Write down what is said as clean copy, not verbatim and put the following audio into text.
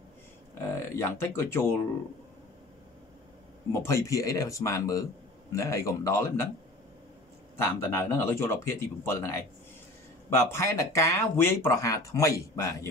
យ៉ាងតិចក៏ចូល20ភាគអីដែរស្មានមើលណាហើយក៏មិនដល់ទេមិនដឹងតាមតំណើហ្នឹងឥឡូវចូលដល់ភាគទី7ហ្នឹងឯងបាទផែនការវាយប្រហារថ្មីបាទ។